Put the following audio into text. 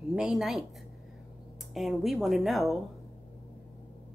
May 9th. And we want to know,